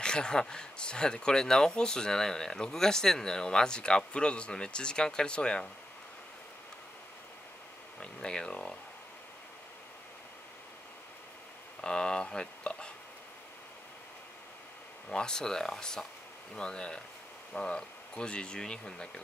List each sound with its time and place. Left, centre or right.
0.0 s speech: centre
8.0 s speech: centre
11.8 s speech: centre
15.0 s speech: centre